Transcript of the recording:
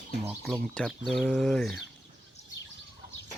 หมอกลงจัดเลย